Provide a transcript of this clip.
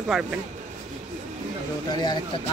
পারবেন। ওটারই আরেকটা।